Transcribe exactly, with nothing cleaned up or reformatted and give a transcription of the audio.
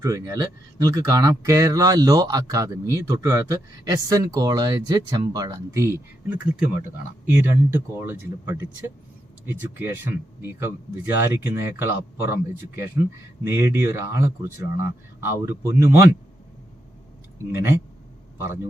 കഴിഞ്ഞാൽ നിങ്ങൾക്ക് കാണാം Kerala law academy, തൊട്ടുഅടുത്ത് S N college Chempazhanthi എന്ന് കൃത്യമായിട്ട് കാണാം. ഈ രണ്ട് കോളേജിൽ പഠിച്ച് എഡ്യൂക്കേഷൻ, നീക്ക വിചാരിക്കുന്നേക്കാൾ അപ്പുറം എഡ്യൂക്കേഷൻ നേടിയ ഒരാളെ കുറിച്ചിട്ടാണ് ആ ഒരു പൊന്നുമോൻ ഇങ്ങനെ പറഞ്ഞു.